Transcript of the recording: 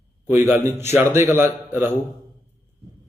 کوئی گل نہیں، چڑھدے کلا رہو۔